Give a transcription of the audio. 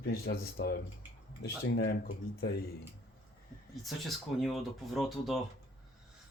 5 lat zostałem. Ściągnąłem kobietę i... I co cię skłoniło do powrotu do